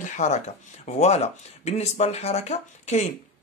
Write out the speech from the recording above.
الحركة. Voilà، بالنسبة للحركة كاين.